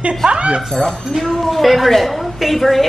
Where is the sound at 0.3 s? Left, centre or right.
Right.